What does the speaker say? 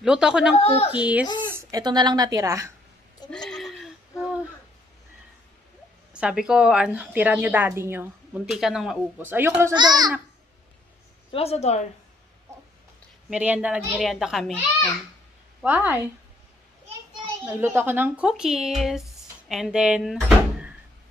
Luto ako ng cookies. Ito na lang natira. Ah. Sabi ko, ano, tira nyo daddy nyo. Muntik nang maubos. Ayo, close the door, anak. Close the door. Merienda, nagmerienda kami. Why? Nagluto ako ng cookies. And then,